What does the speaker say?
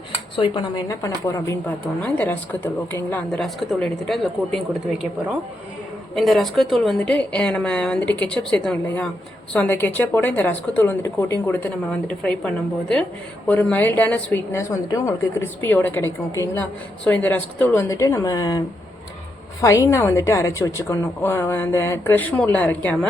So இப்போ நம்ம என்ன பண்ண போகிறோம் அப்படின்னு பார்த்தோம்னா, இந்த ரஸ்க்கு தூள், ஓகேங்களா? அந்த ரஸ்க்கு தூள் எடுத்துகிட்டு அதில் கோட்டிங் கொடுத்து வைக்க போகிறோம். இந்த ரஸ்க்கு தூள் வந்துட்டு நம்ம வந்துட்டு கெச்சப் சேர்த்தோம் இல்லையா? ஸோ அந்த கெச்சப்போட இந்த ரஸ்க்கு தூள் வந்துட்டு கோட்டிங் கொடுத்து நம்ம வந்துட்டு ஃப்ரை பண்ணும்போது ஒரு மைல்டான ஸ்வீட்னஸ் வந்துட்டு உங்களுக்கு கிறிஸ்பியோட கிடைக்கும், ஓகேங்களா? ஸோ இந்த ரஸ்க் தூள் வந்துட்டு நம்ம ஃபைனாக வந்துட்டு அரைச்சி வச்சுக்கணும். அந்த க்ரஷ் மூடில் அரைக்காமல்.